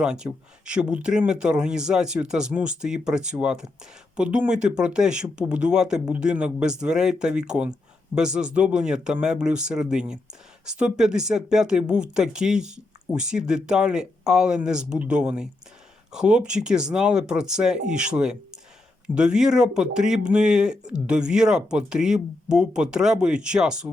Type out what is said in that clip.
Щоб утримати організацію та змусити її працювати. Подумайте про те, щоб побудувати будинок без дверей та вікон, без оздоблення та меблів всередині. 155-й був такий, усі деталі, але не збудований. Хлопчики знали про це і йшли. Довіра потребує часу.